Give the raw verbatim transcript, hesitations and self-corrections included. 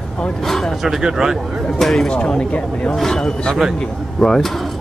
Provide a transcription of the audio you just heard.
That's really good, right? Where he was trying to get me, I was over swinging. Right.